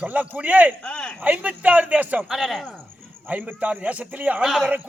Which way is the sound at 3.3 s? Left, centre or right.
Right.